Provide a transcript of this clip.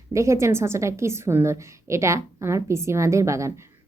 দেখেছেন শশাটা কি সুন্দর। এটা আমার পিসিমাদের বাগান।